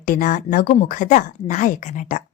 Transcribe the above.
ನಗುಮುಖದ ನಾಯಕ ನಟ.